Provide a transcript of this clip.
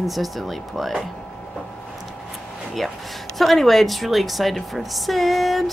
Consistently play. Yeah. So anyway, just really excited for The Sims.